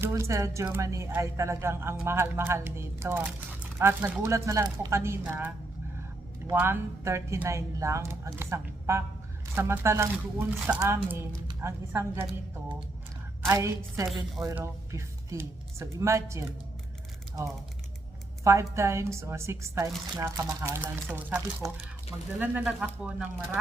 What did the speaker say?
Doon sa Germany ay talagang ang mahal-mahal nito. At nagulat na lang ako kanina, 139 lang ang isang pack. Samantalang doon sa amin, ang isang ganito ay €7.50. So imagine, oh, 5 times or 6 times na kamahalan. So sabi ko, magdala na lang ako ng marami.